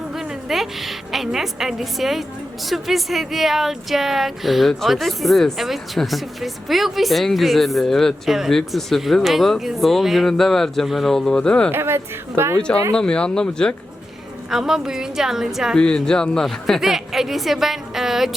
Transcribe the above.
Gününde Enes Edis'e sürpriz hediye alacak. O Evet, çok da sürpriz. Evet, çok sürpriz. Büyük bir sürpriz. En güzeli, evet, çok büyük bir sürpriz. O da En güzeli. doğum gününde vereceğim ben oğluma, değil mi? Evet. Ben Tabii o hiç anlamıyor, anlamayacak. Ama büyüyünce anlayacak. Büyüyünce anlar. Bir de Edis'e ben.